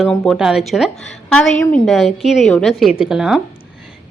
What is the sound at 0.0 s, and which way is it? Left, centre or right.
A woman's voice, centre.